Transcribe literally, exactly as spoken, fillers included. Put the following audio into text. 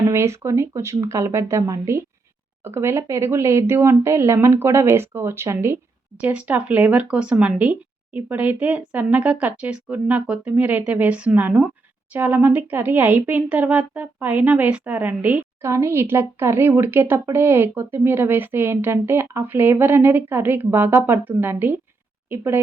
వేసుకొని కొంచెం కలబెడదామండి. ఒకవేళ పెరుగు లేదు అంటే లెమన్ కూడా వేసుకోవచ్చండి, జస్ట్ ఆ ఫ్లేవర్ కోసం అండి. ఇప్పుడైతే సన్నగా కట్ చేసుకున్న కొత్తిమీర అయితే వేస్తున్నాను. చాలామంది కర్రీ అయిపోయిన తర్వాత పైన వేస్తారండి, కానీ ఇట్లా కర్రీ ఉడికేటప్పుడే కొత్తిమీర వేస్తే ఏంటంటే ఆ ఫ్లేవర్ అనేది కర్రీకి బాగా పడుతుందండి. ఇప్పుడైతే.